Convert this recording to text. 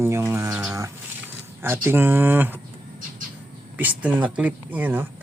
Yung ating piston na clip, yan, no?